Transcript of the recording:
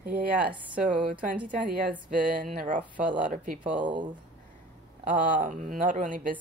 Yeah, so 2020 has been rough for a lot of people, not only